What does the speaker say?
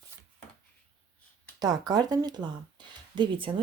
Так, карта мітла. Дивіться, ну.